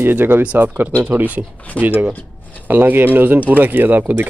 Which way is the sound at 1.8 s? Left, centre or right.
Right.